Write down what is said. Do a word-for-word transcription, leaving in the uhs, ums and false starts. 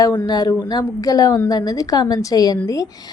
ఉన్నారు, నా ముగ్గు ఎలా ఉందన్నది కామెంట్ చేయండి.